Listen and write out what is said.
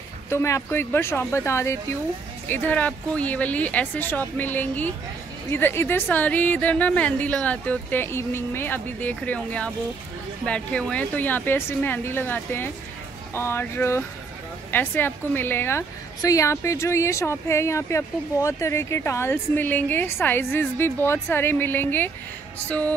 तो मैं आपको एक बार शॉप बता देती हूँ। इधर आपको ये वाली ऐसे शॉप मिलेंगी। इधर सारी इधर ना मेहंदी लगाते होते हैं इवनिंग में, अभी देख रहे होंगे आप वो बैठे हुए हैं। तो यहाँ पे ऐसे मेहंदी लगाते हैं और ऐसे आपको मिलेगा। सो यहाँ पे जो ये शॉप है, यहाँ पे आपको बहुत तरह के टाइल्स मिलेंगे, साइजेस भी बहुत सारे मिलेंगे। सो।